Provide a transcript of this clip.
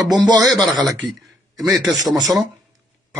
Bombo e bara xalaki. E me tɛ sɔtɔma sɔnɔn.